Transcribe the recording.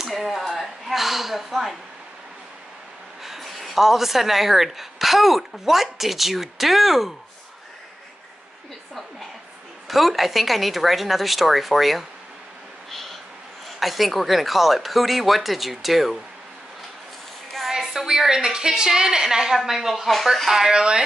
Have a little bit of fun. All of a sudden I heard, Poot, what did you do? You're so nasty. Poot, I think I need to write another story for you. I think we're going to call it Pootie, What Did You Do? Guys, so we are in the kitchen and I have my little helper, Ireland.